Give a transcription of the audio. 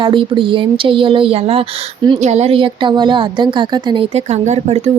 ఇప్పుడు ఏం చెయ్యాలో ఎలా రియాక్ట్ అవ్వాలో అర్థం కాక తనైతే కంగారు పడుతూ.